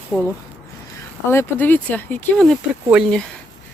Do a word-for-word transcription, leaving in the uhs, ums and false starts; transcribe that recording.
Школу. Але подивіться, які вони прикольні.